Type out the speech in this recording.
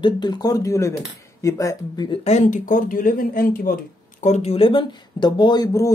ضد ال cardiolipin، يبقى anti cardiolipin antibody. Cardiolipin ده by.